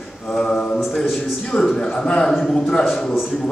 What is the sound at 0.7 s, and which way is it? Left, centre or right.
Speech, centre.